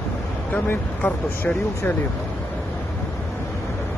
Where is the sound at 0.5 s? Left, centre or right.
Centre.